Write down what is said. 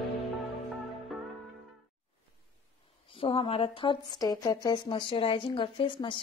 सो हमारा third step है face moisturising, और फेस।